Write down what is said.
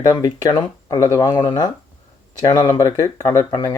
இடம் விற்கணும் அல்லது வாங்கணுன்னா சேனல் நம்பருக்கு கான்டாக்ட் பண்ணுங்கள்.